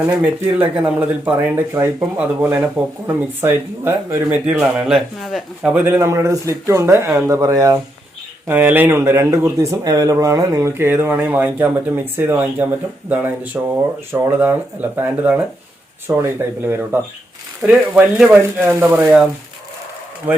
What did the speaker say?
തന്നെ മെറ്റീരിയലൊക്കെ നമ്മളിതിൽ പറയേണ്ട ക്രൈപ്പും അതുപോലെ തന്നെ പോപ്കോണും മിക്സ് ആയിട്ടുള്ള ഒരു മെറ്റീരിയലാണ് അല്ലേ? അതെ. അപ്പോൾ ഇതിൽ നമ്മുടെ അടുത്ത് സ്ലിറ്റും ഉണ്ട്, എന്താ പറയാ, എലൈനുണ്ട്. രണ്ട് കുർത്തീസും അവൈലബിൾ ആണ്. നിങ്ങൾക്ക് ഏത് വേണമെങ്കിൽ വാങ്ങിക്കാൻ പറ്റും, മിക്സ് ചെയ്ത് വാങ്ങിക്കാൻ പറ്റും. ഇതാണ് അതിന്റെ ഷോൾ ഇതാണ്, അല്ല പാൻറ് ഇതാണ്. ഷോൾ ഈ ടൈപ്പിൽ വരും കേട്ടോ. ഒരു വലിയ എന്താ പറയാ.